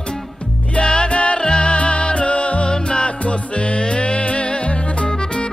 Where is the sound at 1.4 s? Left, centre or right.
Left.